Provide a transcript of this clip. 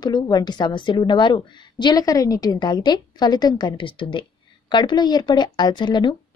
వంటి సమస్యలు ఉన్నవారు జీలకర్ర నీటిని తాగితే ఫలితం కనిపిస్తుంది. కడుపులో ఏర్పడే అల్సర్లను